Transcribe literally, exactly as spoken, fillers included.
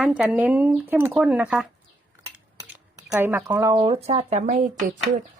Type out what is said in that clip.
จะเน้นเข้มข้นนะคะ ไก่หมักของเรารสชาติจะไม่จืดชืด